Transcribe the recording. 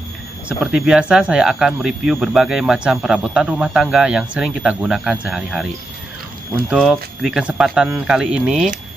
Seperti biasa, saya akan mereview berbagai macam perabotan rumah tangga yang sering kita gunakan sehari-hari. Untuk di kesempatan kali ini,